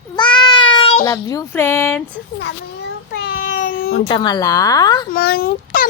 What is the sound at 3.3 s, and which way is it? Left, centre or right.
Baby cry, left.